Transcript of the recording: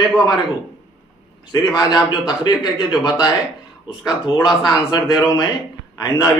को हमारे को सिर्फ आज आप जो तकरीर करके जो बताए उसका थोड़ा सा आंसर दे रहा हूं मैं। आइंदा।